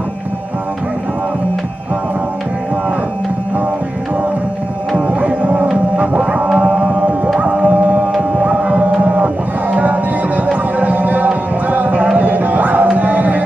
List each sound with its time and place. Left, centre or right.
4.9 s music: right